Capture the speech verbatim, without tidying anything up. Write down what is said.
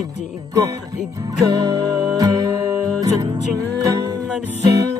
经过一颗纯情恋爱的心。